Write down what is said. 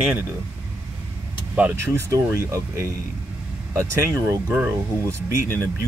Canada about a true story of a 10-year-old girl who was beaten and abused.